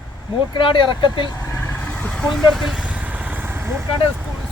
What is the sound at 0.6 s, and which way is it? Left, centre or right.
Speech, left.